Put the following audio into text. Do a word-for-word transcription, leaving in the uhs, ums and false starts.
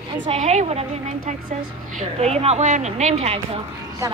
And say, hey, whatever your name tag says. But you're not wearing a name tag, so gotta.